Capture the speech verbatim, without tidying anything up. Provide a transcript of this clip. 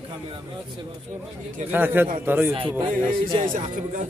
Ака, барои ютуб.